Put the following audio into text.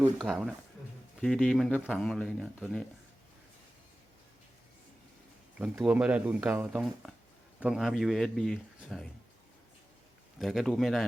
รุ่นขาวนะ PD มันก็ฝังมาเลยเนี่ย ตัวนี้ บางตัวไม่ได้รุ่นเก่าต้องอัพ USB ใส่ แต่ก็ดูไม่ได้